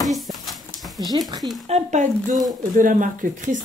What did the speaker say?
10. J'ai pris un pack d'eau de la marque Chris.